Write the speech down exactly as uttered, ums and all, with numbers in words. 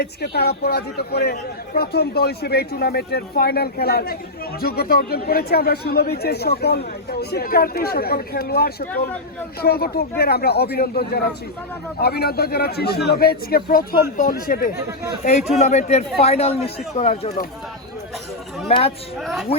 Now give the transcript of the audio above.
আজকে তারা পরাজিত করে প্রথম দল হিসেবে এই টুর্নামেন্টের ফাইনাল খেলার যোগ্যতা অর্জন করেছে। আমরা ষোলো ব্যাচের সকল শিক্ষার্থী, সকল খেলোয়াড়, সকল সংগঠকদের আমরা অভিনন্দন জানাচ্ছি, অভিনন্দন জানাচ্ছি ষোলো ব্যাচকে প্রথম দল হিসেবে এই টুর্নামেন্টের ফাইনাল নিশ্চিত করার জন্য। ম্যাচ।